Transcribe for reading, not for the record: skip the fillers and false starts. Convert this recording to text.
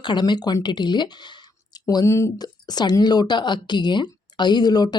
ಕಡಿಮೆ ಕ್ವಾಂಟಿಟಿಲಿ ಒಂದು ಸಣ್ಣ ಲೋಟ ಅಕ್ಕಿಗೆ 5 ಲೋಟ.